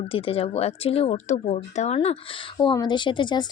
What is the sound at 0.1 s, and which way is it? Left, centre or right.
Speech, left.